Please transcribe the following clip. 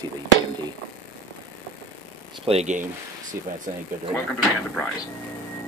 See the UPMD. Let's play a game. See if that's any good right Welcome to the Enterprise.